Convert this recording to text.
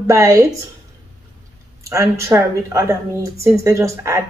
Buy it and try with other meat since they just add